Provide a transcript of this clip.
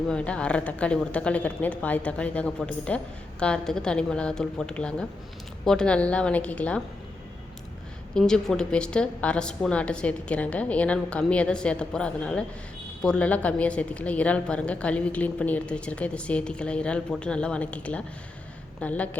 வேண்டாம். அரை தக்காளி, ஒரு தக்காளி கட் பண்ணி பாதி தக்காளி தாங்க போட்டுக்கிட்டேன். காரத்துக்கு தனி மிளகாத்தூள் போட்டுக்கலாங்க. போட்டு நல்லா வணக்கிக்கலாம். இஞ்சி பூண்டு பேஸ்ட்டு அரை ஸ்பூன் ஆட்டம் சேர்த்திக்கிறாங்க. ஏன்னா நம்ம கம்மியாக தான் சேர்த்த போகிறோம், அதனால் பொருளெல்லாம் கம்மியாக சேர்த்திக்கலாம். இறால் பாருங்கள், கழுவி க்ளீன் பண்ணி எடுத்து வச்சுருக்கேன். இதை சேர்த்திக்கலாம். இறால் போட்டு நல்லா வணக்கிக்கலாம். நல்லா.